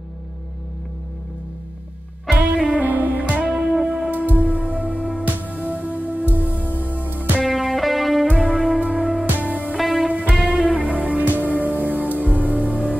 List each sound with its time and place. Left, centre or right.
2.3 s music: right
7.4 s music: centre
8.5 s music: right
9.8 s music: centre
10.1 s music: right